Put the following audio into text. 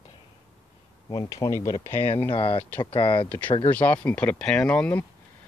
120 with a pan. Took the triggers off and put a pan on them.